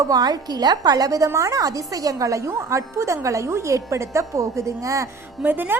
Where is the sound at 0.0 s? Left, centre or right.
Right.